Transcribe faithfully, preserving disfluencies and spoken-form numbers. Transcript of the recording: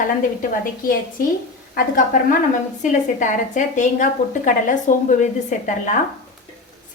கலந்து விட்டு வதக்கியாச்சு. அதுக்கப்புறமா நம்ம மிக்சியில் சேர்த்து அரைச்ச தேங்காய், பொட்டுக்கடலை, சோம்பு விழுது சேர்த்துடலாம்.